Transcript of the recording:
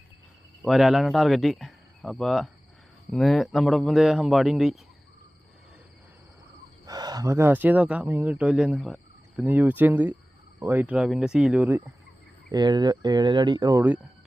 വരാലാണ് target. അപ്പോൾ ഇന്ന് നമ്മുടെ ഒപ്പം ദേ ഹമ്പാടി ഉണ്ട്. അപ്പോൾ കാസ്റ്റ് ചെയ്ത് നോക്കാം മീൻ കിട്ടുമില്ലെന്ന്. പിന്നെ യൂസ് ചെയ്യുന്നത് വൈറ്റ് റാബിന്റെ സീലൂർ 7.5 അടി റോഡ്.